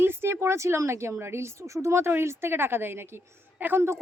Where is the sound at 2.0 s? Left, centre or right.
Right.